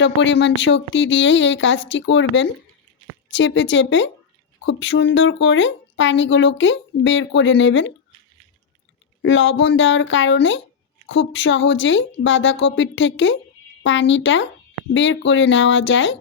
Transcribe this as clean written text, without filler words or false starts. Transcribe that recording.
পরিমাণ শক্তি দিয়েই এই কাজটি করবেন। চেপে চেপে খুব সুন্দর করে পানিগুলোকে বের করে নেবেন। লবণ দেওয়ার কারণে খুব সহজেই বাঁধাকপির থেকে পানিটা বের করে নেওয়া যায়।